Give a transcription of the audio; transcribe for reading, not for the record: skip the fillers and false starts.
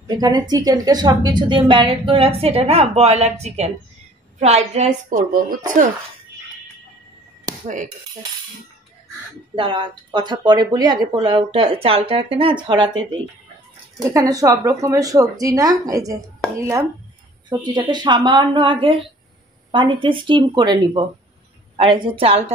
এখানে চিকেনকে সব কিছু দিয়ে ম্যারিনেট করে রাখছি। এটা না broiler chicken, fried rice করবো, বুঝছো? হয়ে গেছে। দাঁড়া, কথা পরে বলি, আগে পোলাওটা চালটাকে না ঝরাতে দেই। এখানে সব রকমের সবজি না এই যে নিলাম। সবজিটাকে সামান্য আগে পানিতে স্টিম করে নিব। আর এই যে চালটা।